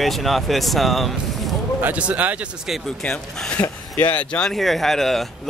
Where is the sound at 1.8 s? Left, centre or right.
Centre.